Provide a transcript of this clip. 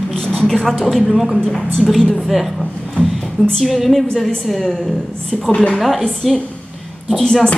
Qui grattent horriblement comme des petits bris de verre, quoi. Donc si jamais vous avez ces problèmes-là, essayez d'utiliser un